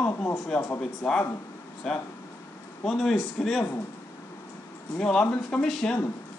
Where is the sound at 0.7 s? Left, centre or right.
Centre.